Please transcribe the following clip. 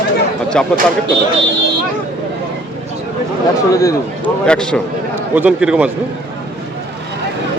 আচ্ছা, আপনার টার্গেট কত? 100 দিয়ে দেবো। 100। ওজন কিরকম আসবে?